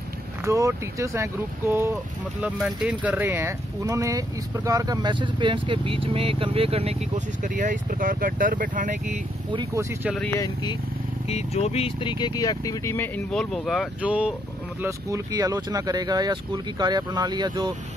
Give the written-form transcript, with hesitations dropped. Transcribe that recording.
जो टीचर्स हैं ग्रुप को मतलब मेंटेन कर रहे हैं, उन्होंने इस प्रकार का मैसेज पेरेंट्स के बीच में कन्वे करने की कोशिश करी है। इस प्रकार का डर बैठाने की पूरी कोशिश चल रही है इनकी कि जो भी इस तरीके की एक्टिविटी में इन्वॉल्व होगा, जो मतलब स्कूल की आलोचना करेगा या स्कूल की कार्यप्रणाली या जो